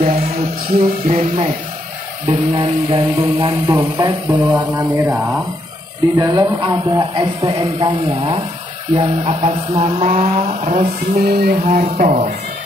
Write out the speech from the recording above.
Daihatsu Gran Max dengan gantungan dompet berwarna merah. Di dalam ada STNK-nya yang atas nama Resmi Harto.